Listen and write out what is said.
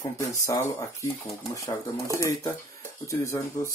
Compensá-lo aqui com alguma chave da mão direita, utilizando